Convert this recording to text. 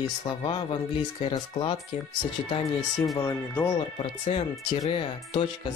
Слова в английской раскладке в сочетании с символами доллар, процент, тире, точка.